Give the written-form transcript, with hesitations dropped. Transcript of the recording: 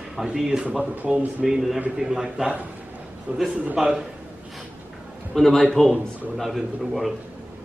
Ideas of what the poems mean and everything like that. So this is about one of my poems going out into the world.